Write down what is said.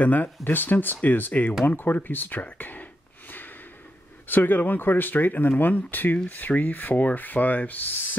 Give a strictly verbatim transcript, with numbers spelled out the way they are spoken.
And that distance is a one quarter piece of track. So we got a one quarter straight, and then one, two, three, four, five, six.